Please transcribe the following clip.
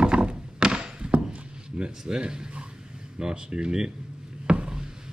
And that's that. Nice new net.